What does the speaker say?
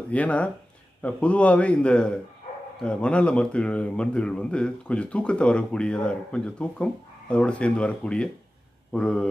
ஏன்னா பொதுவாகவே இந்த மனநல மருந்துகள் வந்து கொஞ்சம் தூக்கத்தை வரக்கூடியதாக இருக்கும். கொஞ்சம் தூக்கம் அதோடு சேர்ந்து வரக்கூடிய ஒரு.